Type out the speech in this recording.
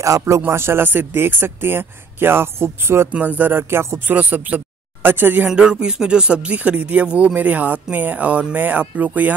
आप लोग माशाल्लाह से देख सकते हैं क्या खूबसूरत मंजर और क्या खूबसूरत सब्जी। अच्छा जी, 100 रुपीज़ में जो सब्ज़ी ख़रीदी है वो मेरे हाथ में है और मैं आप लोग को यहाँ।